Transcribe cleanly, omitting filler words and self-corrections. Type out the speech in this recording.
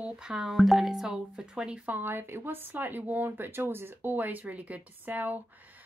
£4 and it sold for 25. It was slightly worn, but Joules is always really good to sell.